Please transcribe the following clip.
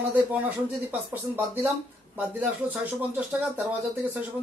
পাওনা সঞ্চিতি 5% বাদ দিলাম, বাদ দিলে আসলো 650 টাকা। 13,000 থেকে 650।